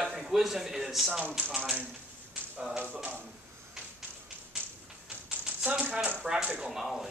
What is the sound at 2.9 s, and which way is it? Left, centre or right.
Speech, right.